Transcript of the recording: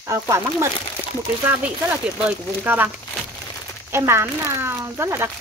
Quả mắc mật, một cái gia vị rất là tuyệt vời của vùng Cao Bằng. Em bán rất là đặc.